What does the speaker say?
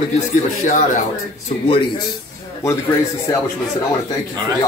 Just give a shout out to Woody's, one of the greatest establishments, and I want to thank you for the